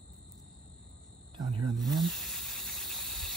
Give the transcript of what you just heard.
Down here on the end.